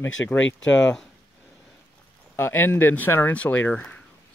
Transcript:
Makes a great end and center insulator.